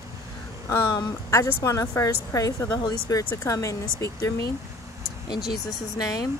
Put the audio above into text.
I just want to first pray for the Holy Spirit to come in and speak through me in Jesus' name.